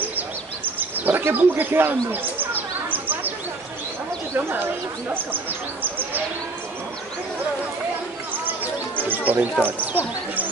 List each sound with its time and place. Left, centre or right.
0.7 s speech: right
2.0 s bird: right
5.1 s speech: right
8.3 s speech: right